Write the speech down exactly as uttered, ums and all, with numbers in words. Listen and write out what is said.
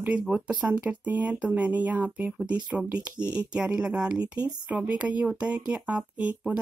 बहुत पसंद करते हैं, तो मैंने यहाँ पे खुद ही स्ट्रॉबेरी की एक क्यारी लगा ली थी। स्ट्रॉबेरी का ये होता है कि आप एक पौधा।